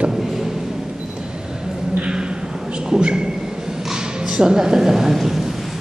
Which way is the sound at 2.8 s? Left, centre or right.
Right.